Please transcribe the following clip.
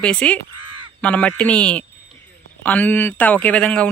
వేసి మన మట్టిని అంతా ఒకే విధంగా.